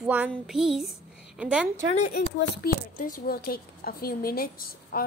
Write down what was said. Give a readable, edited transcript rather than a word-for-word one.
One piece and then turn it into a spear. This will take a few minutes.